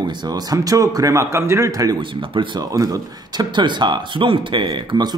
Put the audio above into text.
에서 3초 grammar 깜지를 달리고 있습니다. 벌써 어느덧 챕터 4 수동태 금방.